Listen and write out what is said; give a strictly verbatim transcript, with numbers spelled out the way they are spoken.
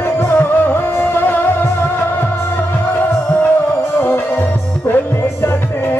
গো কলিজাতে।